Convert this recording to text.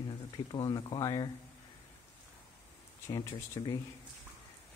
The people in the choir, chanters to be.